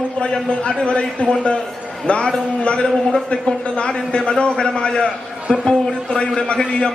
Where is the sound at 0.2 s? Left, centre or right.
Left.